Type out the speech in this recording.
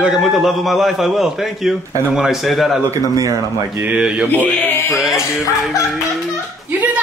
Like, I'm with the love of my life, I will, thank you. And then when I say that, I look in the mirror and I'm like, yeah, your boy is pregnant, baby. You do that.